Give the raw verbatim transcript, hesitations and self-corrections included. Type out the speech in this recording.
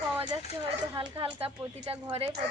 পাওয়া যাচ্ছে হয়তো হালকা হালকা প্রতিটা ঘরে।